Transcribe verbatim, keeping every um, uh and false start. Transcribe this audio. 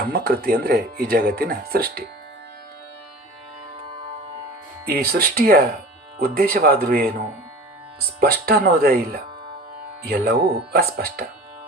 ಬ್ರಹ್ಮಕೃತಿ ಅಂದರೆ ಈ ಜಗತ್ತಿನ ಸೃಷ್ಟಿ. ಈ ಸೃಷ್ಟಿಯ ಉದ್ದೇಶವಾದರೂ ಏನು? ಸ್ಪಷ್ಟ ಅನ್ನೋದೇ ಇಲ್ಲ, ಎಲ್ಲವೂ ಅಸ್ಪಷ್ಟ.